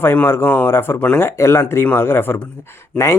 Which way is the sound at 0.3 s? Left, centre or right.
Left.